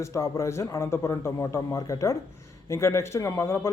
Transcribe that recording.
Top price Anantapuram tomato market. ఇంకా next ఇంకా మదనపల్లి.